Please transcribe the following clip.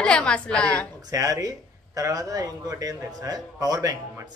అసలు. ఒక శారీ, తర్వాత ఇంకోటి ఏం తెలుసా, పవర్ బ్యాంక్ అనమాట.